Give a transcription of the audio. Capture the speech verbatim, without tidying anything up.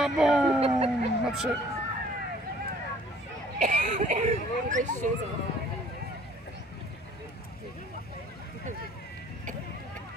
Boom! That's it. His shoes off.